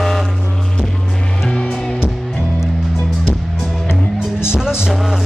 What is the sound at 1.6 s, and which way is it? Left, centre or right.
Music, centre.